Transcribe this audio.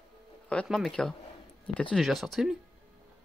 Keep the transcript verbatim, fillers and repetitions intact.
Revêtement méca. Il était-tu déjà sorti, lui?